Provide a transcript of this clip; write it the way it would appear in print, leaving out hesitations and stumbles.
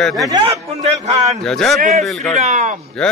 जय जय बुंदेलखंड, जय जय बुंदेलखंड, जय।